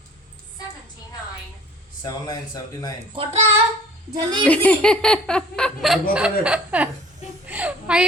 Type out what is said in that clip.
79. 79, 79. కొట్రా జల్దీ. అయిపోతాడు.